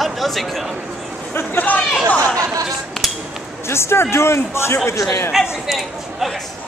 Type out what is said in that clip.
How does it go? Just start doing shit with your hands. Everything. Okay.